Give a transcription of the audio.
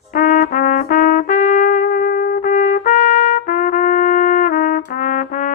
(no speech)